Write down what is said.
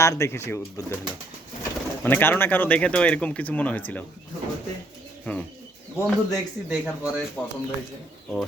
কার দেখে সে উদ্বুদ্ধ হলো? মানে কারো না কারো দেখে তো এরকম কিছু মনে হয়েছিল। বলতে বন্ধু দেখছি, দেখার পরে পছন্দ হয়েছে। ও।